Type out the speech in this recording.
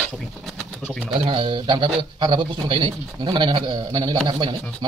दा जोंहा दानग्राबो हाग्राबो बुस्थु दंखायो नै, नोंथांमोना नायनानै लानो हागोन बायनानै।